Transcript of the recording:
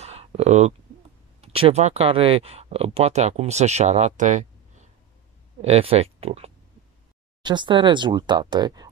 Ceva care poate acum să-și arate efectul. Aceste rezultate.